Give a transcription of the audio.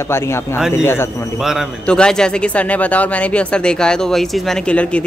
व्यापारी हैं आप यहाँ दिल्ली आजादपुर मंडी। 12 महीने। तो गाइस जैसे कि सर ने बताया और मैंने भी अक्सर देखा है, तो वही चीज़ मैंने क्लियर की थी।